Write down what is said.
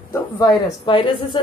The virus. Virus is a